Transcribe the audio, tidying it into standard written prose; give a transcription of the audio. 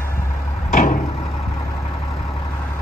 (no speech)